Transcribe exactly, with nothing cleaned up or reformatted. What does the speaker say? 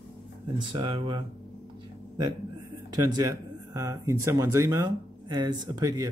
And so uh, that turns out uh, in someone's email as a P D F.